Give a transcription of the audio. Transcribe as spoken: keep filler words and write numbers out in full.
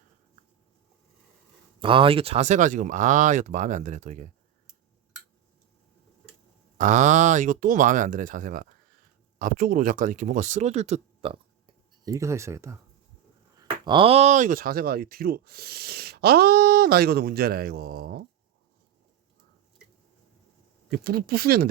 아, 이거 자세가 지금, 아, 이것도 마음에 안 드네 또 이게. 아, 이거 또 마음에 안 드네 자세가. 앞쪽으로 약간 이렇게 뭔가 쓰러질 듯 딱 이렇게 서 있어야겠다. 아, 이거 자세가 이 뒤로, 아, 나 이것도 문제네 이거. 이거 부수, 부수겠는데.